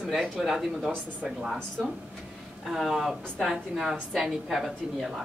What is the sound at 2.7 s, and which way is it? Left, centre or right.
A woman's voice, centre.